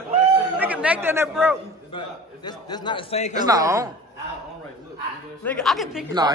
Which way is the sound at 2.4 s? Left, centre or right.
Centre.